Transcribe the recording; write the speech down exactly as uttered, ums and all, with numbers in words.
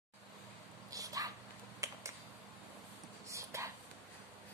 Shika. Shika.